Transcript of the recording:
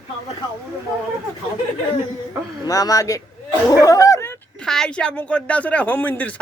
মামা গে ঠাইসা মুখত দাস রে হোমন্দির।